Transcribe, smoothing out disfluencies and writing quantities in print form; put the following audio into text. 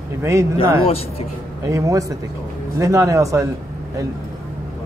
يبين من يعني مو esthetic. اي مو esthetic. لهنا يوصل.